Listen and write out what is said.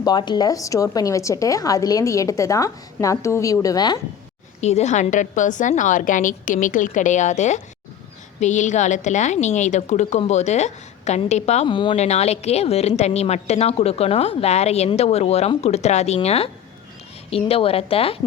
பாட்டிலில் ஸ்டோர் பண்ணி வச்சுட்டு அதுலேருந்து எடுத்து தான் நான் தூவி விடுவேன். இது 100% ஆர்கானிக், கெமிக்கல் கிடையாது. வெயில் காலத்தில் நீங்கள் இதை கொடுக்கும்போது கண்டிப்பாக 3 நாளைக்கு வெறும் தண்ணி மட்டும்தான் கொடுக்கணும். வேறு எந்த ஒரு உரம் கொடுத்துறாதீங்க. இந்த உரத்தை.